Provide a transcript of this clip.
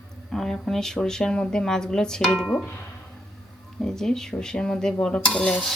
আর এখন এই সরিষার মধ্যে মাছগুলো ছেড়ে দিব। এই যে সরষের মধ্যে বরফ চলে আসছে।